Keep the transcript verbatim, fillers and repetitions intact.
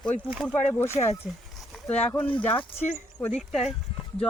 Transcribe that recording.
ওই পুকুর পাড়ে বসে আছে। তো এখন যাচ্ছি ওদিকটায়।